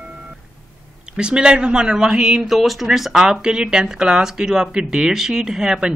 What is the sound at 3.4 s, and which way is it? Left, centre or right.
Speech, centre.